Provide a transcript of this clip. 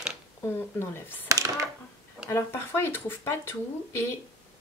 On enlève ça. Alors parfois ils trouvent pas tout et